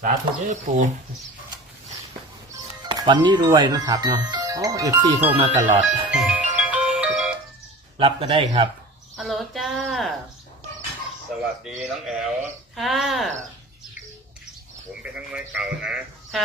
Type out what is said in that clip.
สาธุเด้อปู่ วันนี้รวยนะครับเนาะ โอ้ FC โทรมาตลอด รับก็ได้ครับ ฮัลโหลจ้า สวัสดีน้องแอล ค่ะ ผมเป็นนักมวยเก่านะ ค่